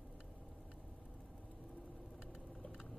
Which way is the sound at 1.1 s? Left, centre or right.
Centre.